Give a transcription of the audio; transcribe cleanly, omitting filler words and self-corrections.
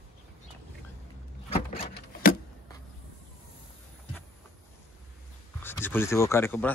Dispositivo carico